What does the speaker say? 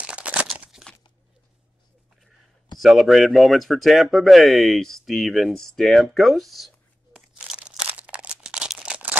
Celebrated moments for Tampa Bay, Steven Stamkos.